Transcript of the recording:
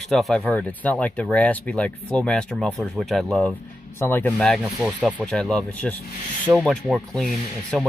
Stuff I've heard. It's not like the raspy, like Flowmaster mufflers, which I love. It's not like the MagnaFlow stuff, which I love. It's just so much more clean and so